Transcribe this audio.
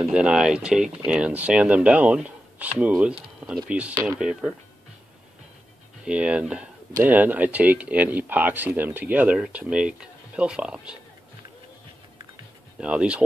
And then I take and sand them down smooth on a piece of sandpaper. And then I take and epoxy them together to make pill fobs. Now these